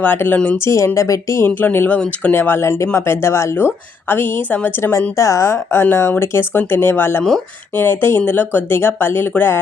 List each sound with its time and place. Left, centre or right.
0.0 s speech: left
0.6 s a woman's voice: left
1.5 s a woman's voice: left